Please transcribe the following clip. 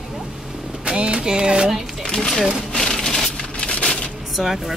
Thank you. You too. So I can.